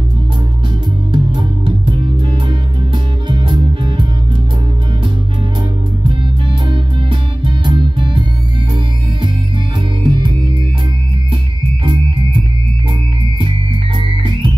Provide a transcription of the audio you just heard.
(no speech)